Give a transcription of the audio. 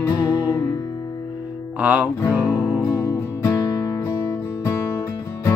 Lord, I'll go.